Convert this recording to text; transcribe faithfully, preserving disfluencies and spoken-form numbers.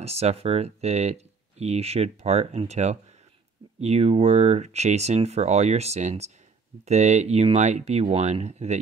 Suffer that ye should part until you were chastened for all your sins, that you might be one, that.